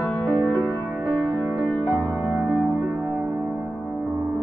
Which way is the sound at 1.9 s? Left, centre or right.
Right.